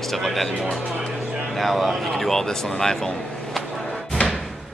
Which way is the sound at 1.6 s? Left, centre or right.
Centre.